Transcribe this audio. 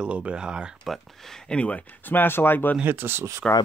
A little bit higher. But anyway, smash the like button, hit the subscribe.